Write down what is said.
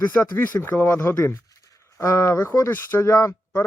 68 кВт годин. Виходить, що я